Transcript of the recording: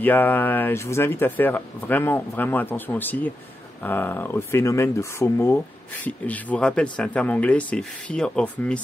Je vous invite à faire vraiment, vraiment attention aussi au phénomène de FOMO. Je vous rappelle, c'est un terme anglais, c'est Fear of Missing.